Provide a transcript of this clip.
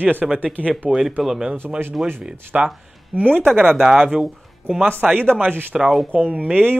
Você vai ter que repor ele pelo menos umas duas vezes, tá? Muito agradável, com uma saída magistral, com um meio.